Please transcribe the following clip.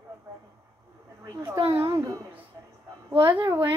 What's going on, guys? Why is there